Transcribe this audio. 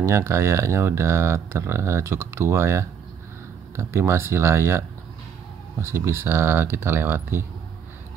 Kayaknya udah cukup tua ya, tapi masih layak, masih bisa kita lewati.